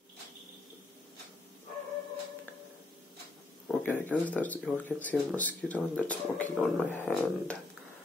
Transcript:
Okay, I guess that you all can see a mosquito that's walking on my hand.